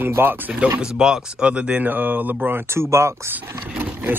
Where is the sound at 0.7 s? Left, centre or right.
Centre.